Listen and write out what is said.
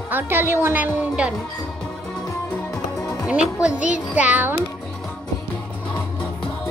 I'll tell you when I'm done. Let me put these down.